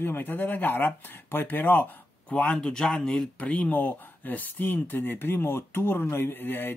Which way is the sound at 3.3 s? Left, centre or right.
Left.